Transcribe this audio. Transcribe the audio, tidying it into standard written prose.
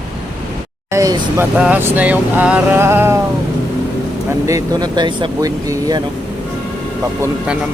Guys, mataas na yung araw. Nandito na tayo sa Buendia, no? Papunta na.